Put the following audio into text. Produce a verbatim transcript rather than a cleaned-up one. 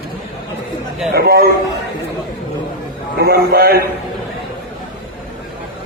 এবং নোমান ভাই।